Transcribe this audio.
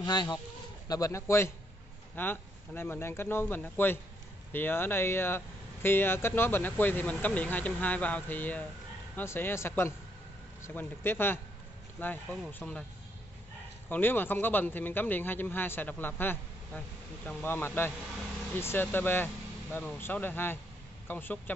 2 hoặc là bình ắc quy. Đó, ở đây mình đang kết nối bình ắc quy. Thì ở đây khi kết nối bình ắc quy thì mình cắm điện 220 vào thì nó sẽ sạc bình trực tiếp ha. Đây có nguồn xung đây. Còn nếu mà không có bình thì mình cắm điện 220 xài độc lập ha. Đây, trong bo mạch đây, ICTP 316D2, công suất.